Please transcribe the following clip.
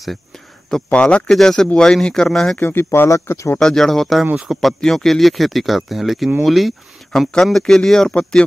तो पालक के जैसे बुआई नहीं करना है, क्योंकि पालक का छोटा जड़ होता है, हम उसको पत्तियों के लिए खेती करते हैं, लेकिन मूली हम कंद के लिए और पत्तियों।